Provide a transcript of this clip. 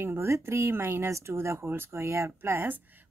போது 3 minus 2 the whole square plus.